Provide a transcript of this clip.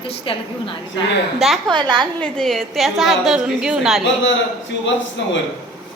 कशी त्याला घेऊन आली. दाखवायला आणले ते, त्याचा हात धरून घेऊन आले. बस जरा, शिव बस ना वर.